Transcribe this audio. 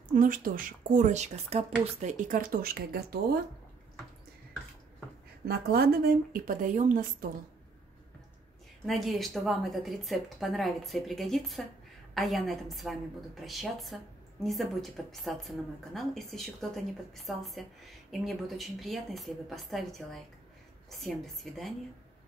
Ну что ж, курочка с капустой и картошкой готова. Накладываем и подаем на стол. Надеюсь, что вам этот рецепт понравится и пригодится. А я на этом с вами буду прощаться. Не забудьте подписаться на мой канал, если еще кто-то не подписался. И мне будет очень приятно, если вы поставите лайк. Всем до свидания.